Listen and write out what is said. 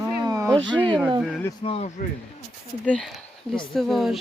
Ожина. Де лісна ожина. Де лісова.